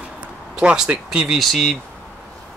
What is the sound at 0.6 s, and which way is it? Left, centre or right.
Speech, centre.